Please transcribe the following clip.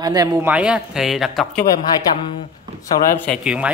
Anh em mua máy á, thì đặt cọc giúp em 200, sau đó em sẽ chuyển máy.